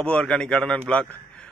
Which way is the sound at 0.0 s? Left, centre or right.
Centre.